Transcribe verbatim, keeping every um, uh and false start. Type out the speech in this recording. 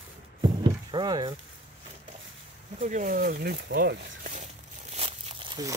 Trying. I'll go get one of those new plugs.